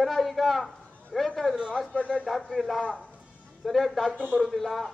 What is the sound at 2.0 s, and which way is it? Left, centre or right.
Speech, left.